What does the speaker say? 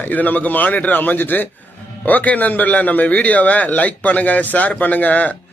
இது நமக்கு monitor அமைஞ்சிட்டு. Okay நண்பர்களே, நம்ம வீடியோவை லைக் பண்ணுங்கள், ஷேர் பண்ணுங்கள்.